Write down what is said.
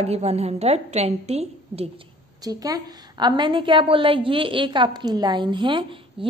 120 degree. ठीक है, अब मैंने क्या बोला, ये एक आपकी लाइन है, ये।